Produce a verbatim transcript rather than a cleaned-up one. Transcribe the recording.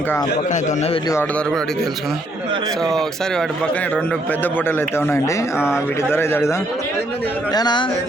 ఇంకా పక్కన అయితే ఉన్నాయి, వెళ్ళి వాటి ధర కూడా అడిగి తెలుసుకుందాం. సో ఒకసారి వాటి పక్కన రెండు పెద్ద పొట్టేలు అయితే ఉన్నాయండి. ఆ, వీటి ధర అయితే అడుగుదాం. ఏనా?